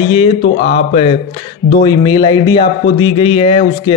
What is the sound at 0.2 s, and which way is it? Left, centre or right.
Speech, left.